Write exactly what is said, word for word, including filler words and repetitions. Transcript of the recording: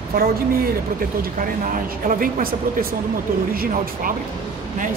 Farol de milha, protetor de carenagem. Ela vem com essa proteção do motor original de fábrica, né?